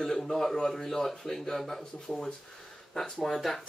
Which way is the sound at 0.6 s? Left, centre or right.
Centre.